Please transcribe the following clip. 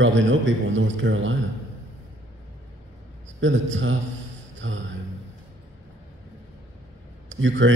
Probably know people in North Carolina. It's been a tough time. Ukraine.